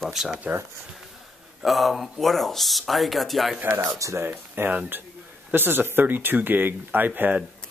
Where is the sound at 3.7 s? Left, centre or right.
Right.